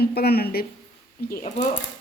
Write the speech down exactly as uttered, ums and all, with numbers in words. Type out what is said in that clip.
മുപ്പതെണ്ണം ഉണ്ട്. ഓക്കെ, അപ്പോൾ.